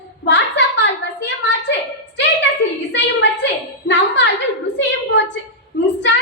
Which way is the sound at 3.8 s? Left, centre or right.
Left.